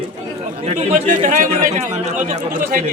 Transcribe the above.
या टीमचे 113 पंचनामे आपण या अगोदर केलेले.